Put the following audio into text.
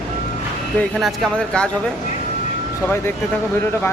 তো এখানে আজকে আমাদের কাজ হবে, সবাই দেখতে থাকো ভিডিওটা।